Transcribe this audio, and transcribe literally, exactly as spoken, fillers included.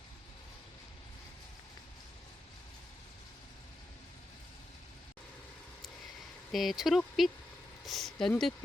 네, 초록빛, 연두빛.